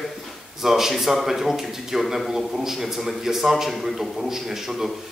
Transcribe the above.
За 65 років тільки одне було порушення, це Надія Савченко, і то порушення щодо